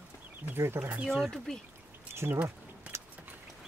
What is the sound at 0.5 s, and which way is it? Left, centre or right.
Speech, right.